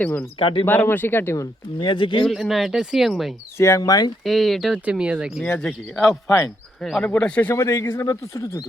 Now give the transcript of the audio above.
কাটিমন। 12 মাসি কাটিমন। মিয়াজাকি? না, এটা চিয়াংমাই। চিয়াংমাই। এই এটা হচ্ছে মিয়াজাকি। মিয়াজাকি, ও ফাইন। হ্যাঁ। অনেক গোটা সে সময় দেখে গেছিলাম তো ছোট ছোট।